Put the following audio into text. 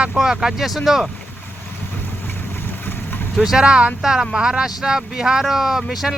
Cut చేస్తుందో చూసారా. అంతా మహారాష్ట్ర, బీహార్ మిషన్.